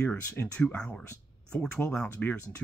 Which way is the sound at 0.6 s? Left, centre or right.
Centre.